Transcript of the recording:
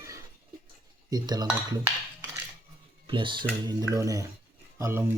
ఈ తెల్లగడ్డలు ప్లస్ ఇందులోనే అల్లం.